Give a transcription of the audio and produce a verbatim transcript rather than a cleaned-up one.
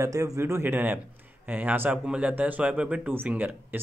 जाते हैं video hidden app, यहाँ से आपको मिल जाता है swipe up to finger.